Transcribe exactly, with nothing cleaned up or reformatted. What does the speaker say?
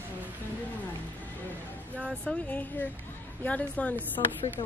Y'all, so we in here. Y'all, this line is so freaking